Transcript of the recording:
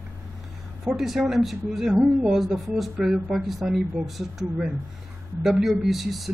47 MCQs है, who was the first Pakistani boxer to win WBC?